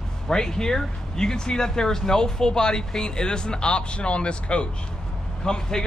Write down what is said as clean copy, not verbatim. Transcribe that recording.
Right here, you can see that there is no full body paint. It is an option on this coach. Come take